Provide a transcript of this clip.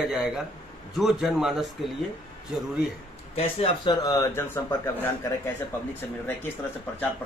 जाएगा जो जनमानस के लिए जरूरी है। कैसे आप सर जनसंपर्क अभियान करें, कैसे पब्लिक से मिल रहे हैं, किस तरह से प्रचार?